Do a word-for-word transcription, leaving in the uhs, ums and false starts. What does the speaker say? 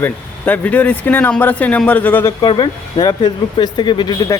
তাই ভিডিওর স্ক্রিনে নাম্বার আছে, এই নাম্বারে যোগাযোগ করবেন। যারা ফেসবুক পেজ থেকে ভিডিওটি।